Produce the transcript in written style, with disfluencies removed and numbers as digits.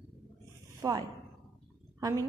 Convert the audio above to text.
5. How many?